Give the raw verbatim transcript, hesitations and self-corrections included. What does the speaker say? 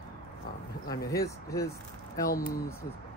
Um, I mean, his, his elms, his